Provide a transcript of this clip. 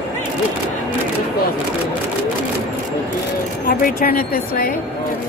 Aubrey, turn it this way.